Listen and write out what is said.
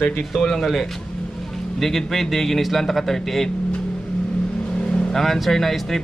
32 lang gali. Hindi gid pwede, ginislan ta ka 38. Ang answer na is 3.